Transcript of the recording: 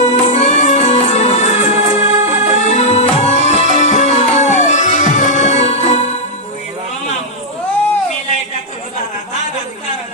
ମାମୁଁ, ପିଲା ଏଟା ତ ଗଲା ରାଧା, ରାଧିକା।